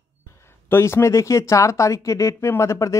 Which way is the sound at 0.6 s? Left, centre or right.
Left.